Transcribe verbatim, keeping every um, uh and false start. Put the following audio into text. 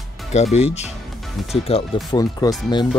cabbage and take out the front cross member.